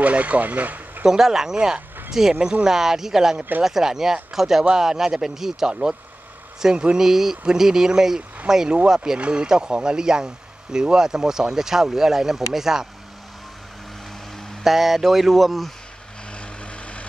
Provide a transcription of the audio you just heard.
อะไรก่อนเนี่ยตรงด้านหลังเนี่ยที่เห็นเป็นทุ่งนาที่กำลังเป็นลักษณะเนี้ยเข้าใจว่าน่าจะเป็นที่จอดรถ ซึ่งพื้นที่นี้ไม่รู้ว่าเปลี่ยนมือเจ้าของกันหรือยัง หรือว่าสโมสรจะเช่าหรืออะไรนั้นผมไม่ทราบ แต่โดยรวม